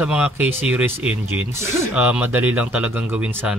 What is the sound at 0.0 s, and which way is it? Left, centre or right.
Speech, centre.